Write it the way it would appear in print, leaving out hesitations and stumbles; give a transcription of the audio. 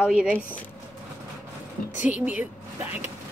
You this Temu bag.